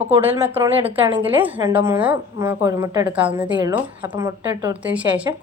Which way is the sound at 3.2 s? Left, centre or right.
Centre.